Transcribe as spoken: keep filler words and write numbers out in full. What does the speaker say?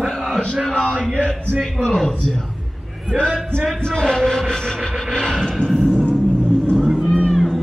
Schneller, schneller, jetzt legen wir los hier. Jetzt geht's los.